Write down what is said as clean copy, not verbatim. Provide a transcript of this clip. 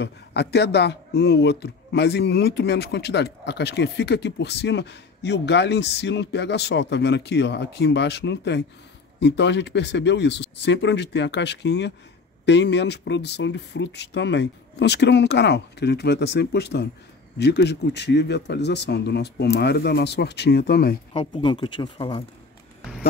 Até dá um ou outro, mas em muito menos quantidade. A casquinha fica aqui por cima e o galho em si não pega sol, tá vendo aqui, ó? Aqui embaixo não tem. Então a gente percebeu isso. Sempre onde tem a casquinha, tem menos produção de frutos também. Então se inscreva no canal, que a gente vai estar sempre postando dicas de cultivo e atualização do nosso pomar e da nossa hortinha também. Olha o pulgão que eu tinha falado.